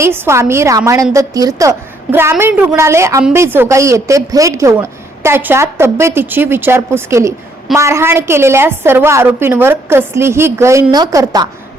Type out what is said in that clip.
स्वामी रामानंद तीर्थ ग्रामीण रुग्णालय अंबेजोगाई येथे भेट घेऊन त्याच्या तब्येतीची विचारपूस केली. मारहाण केलेल्या सर्व आरोपींवर कसलीही गय न करता.